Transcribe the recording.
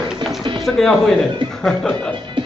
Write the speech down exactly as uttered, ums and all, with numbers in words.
这个要会的。